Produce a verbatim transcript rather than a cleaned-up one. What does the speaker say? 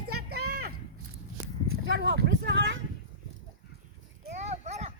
જોડ હોભળ્યું છે હાળા? એ ઉભા રહો.